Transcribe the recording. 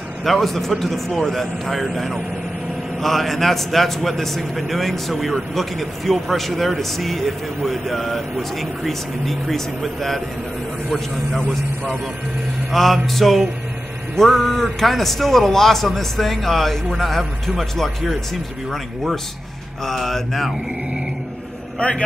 That was the foot to the floor, that entire dyno pull. And that's what this thing's been doing. So we were looking at the fuel pressure there to see if it was increasing and decreasing with that, and unfortunately that wasn't the problem. So we're kind of still at a loss on this thing. We're not having too much luck here. It seems to be running worse now. All right, guys.